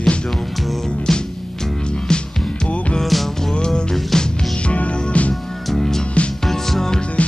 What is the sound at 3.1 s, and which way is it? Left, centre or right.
Music, centre.